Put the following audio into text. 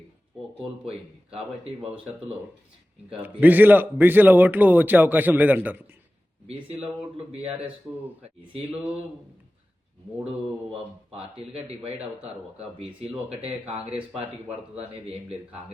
కోల్పోయింది. కాబట్టి భవిష్యత్తులో ఇంకా బీసీల ఓట్లు వచ్చే అవకాశం లేదంటారు. బీసీల ఓట్లు బీఆర్ఎస్కు, బీసీలు మూడు పార్టీలుగా డివైడ్ అవుతారు. ఒక బీసీలు ఒకటే కాంగ్రెస్ పార్టీకి పడుతుంది అనేది ఏం లేదు. కాంగ్రెస్.